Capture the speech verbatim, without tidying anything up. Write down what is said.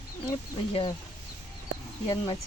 ইয়া ইয়ান।